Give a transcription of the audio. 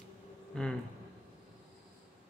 Hmm.